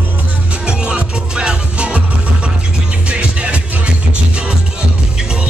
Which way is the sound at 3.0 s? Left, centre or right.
Right.